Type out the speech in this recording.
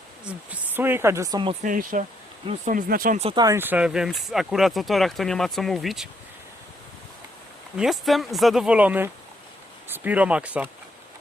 Słychać, że są mocniejsze, plus są znacząco tańsze, więc akurat o torach to nie ma co mówić. Jestem zadowolony z Pyromaxa.